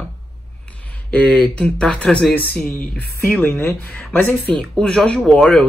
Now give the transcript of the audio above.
Tentar trazer esse feeling, né? Mas enfim, o George Orwell.